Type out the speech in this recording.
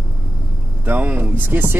Então, esquecer.